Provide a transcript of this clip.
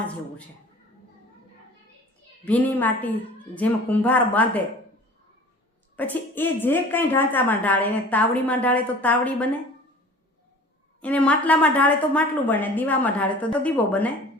જેવું છે. ભીની માટી જેમ કુંભાર બાંધે, પછી એ જે કંઈ ઢાંચામાં ઢાળે, એને તાવડીમાં ઢાળે તો તાવડી બને, એને માટલામાં ઢાળે તો માટલું બને, દીવામાં ઢાળે તો દીવો બને.